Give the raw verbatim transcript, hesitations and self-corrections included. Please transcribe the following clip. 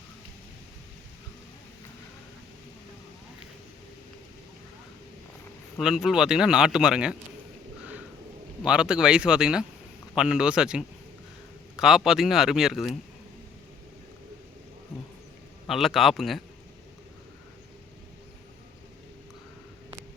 Full and full பார்த்தீங்கன்னா நாட்டு மரங்க. மரத்துக்கு வயசு பார்த்தீங்கன்னா பன்னெண்டு வருஷம் ஆச்சுங்க. காப்பு பார்த்தீங்கன்னா அருமையாக இருக்குதுங்க. நல்ல காப்புங்க.